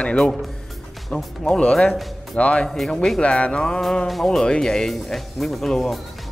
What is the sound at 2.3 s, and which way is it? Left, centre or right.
Speech, left.